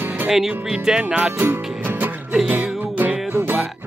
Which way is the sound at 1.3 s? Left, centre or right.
Right.